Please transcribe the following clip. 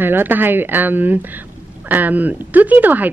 係咯，但係都知道係。